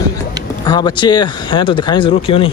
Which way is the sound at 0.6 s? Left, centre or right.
Centre.